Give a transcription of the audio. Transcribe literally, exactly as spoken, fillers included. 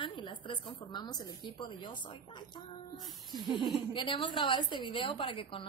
Y las tres conformamos el equipo de Yo Soy Gacha. Queremos grabar este video para que conozcan.